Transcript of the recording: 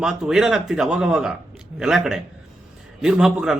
ಮಾತು ವೈರಲ್ ಆಗ್ತಿದೆ ಅವಾಗವಾಗ ಎಲ್ಲ ಕಡೆ. ನಿರ್ಮಾಪಕರ.